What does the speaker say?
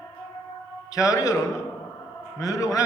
Çağırıyor onu. Mühürü ona.